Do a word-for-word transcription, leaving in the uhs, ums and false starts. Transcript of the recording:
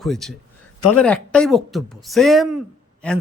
হয়েছে, তাদের একটাই বক্তব্য, সেম।